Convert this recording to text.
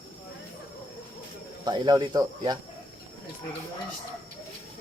Pailaw dito, ya.